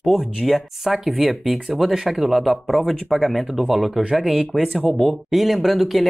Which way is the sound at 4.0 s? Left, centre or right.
Right.